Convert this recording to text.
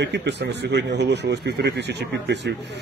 Підписами сьогодні оголошувалось 1500 підписів.